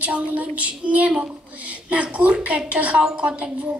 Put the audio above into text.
Ciągnąć nie mógł. Na kurkę czyhał kotek w.